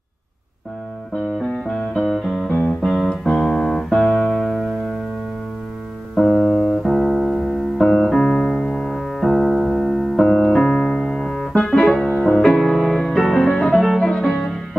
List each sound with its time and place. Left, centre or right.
1.5 s music: centre
2.4 s music: centre
3.3 s music: centre
4.5 s music: centre
6.1 s music: centre
8.8 s music: centre
10.2 s piano: centre
11.5 s music: centre
12.4 s music: centre